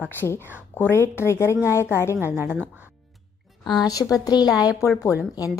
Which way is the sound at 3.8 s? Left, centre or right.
Left.